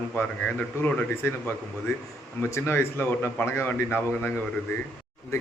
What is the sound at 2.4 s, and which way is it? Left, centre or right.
Speech, left.